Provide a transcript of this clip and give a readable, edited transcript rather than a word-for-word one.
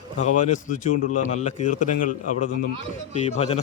ഭഗവാനെ സ്തുതിച്ചുകൊണ്ടുള്ള നല്ല കീർത്തനങ്ങൾ അവിടെ നിന്നും ഈ ഭജന.